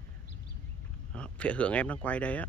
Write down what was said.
Đó, phía hướng em đang quay đây á.